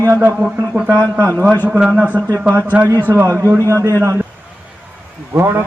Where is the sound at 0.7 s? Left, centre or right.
Right.